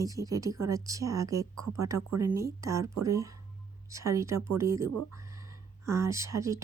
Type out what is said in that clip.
এই যে রেডি করাচ্ছি, আগে খোপাটা করে নিই, তারপরে শাড়িটা পরিয়ে দেব। আর শাড়িটা।